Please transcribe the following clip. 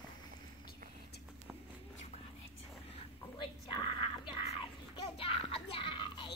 Get it. You got it. Good job, yay. Good job, yay.